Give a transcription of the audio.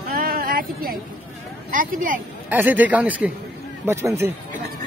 ऐसी भी आई थी, ऐसी भी आई। ऐसी थी कान इसकी बचपन से।